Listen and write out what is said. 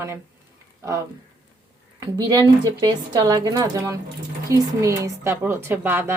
মানে বিরিয়ানির যে পেস্টটা লাগে না, যেমন কিশমিশ, তারপর হচ্ছে বাদাম।